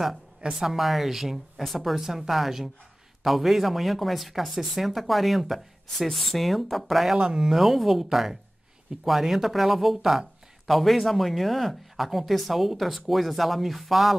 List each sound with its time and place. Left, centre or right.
0.5 s speech: centre
7.2 s speech: right
7.4 s speech: centre